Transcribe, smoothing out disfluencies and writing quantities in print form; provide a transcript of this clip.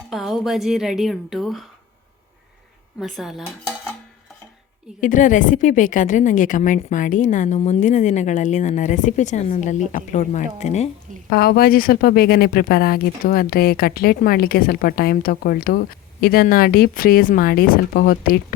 Pav bhaji ready ಉಂಟು. ಮಸಾಲ. ಇದರ recipe ಬೇಕಾದರೆ ನನಗೆ ಕಮೆಂಟ್ ಮಾಡಿ, ನಾನು ಮುಂದಿನ ದಿನಗಳಲ್ಲಿ ನನ್ನ ರೆಸಿಪಿ ಚಾನಲಲ್ಲಿ ಅಪ್ಲೋಡ್ ಮಾಡ್ತೇನೆ. ಪಾವ್ ಭಾಜಿ ಸ್ವಲ್ಪ ಬೇಗನೆ ಪ್ರಿಪೇರ್ ಆಗಿತ್ತು, ಆದರೆ ಕಟ್ಲೆಟ್ ಮಾಡಲಿಕ್ಕೆ ಸ್ವಲ್ಪ ಟೈಮ್ ತಗೊಳ್ತು. ಇದನ್ನು ಡೀಪ್ ಫ್ರೀಸ್ ಮಾಡಿ ಸ್ವಲ್ಪ ಹೊತ್ತಿಟ್ಟು.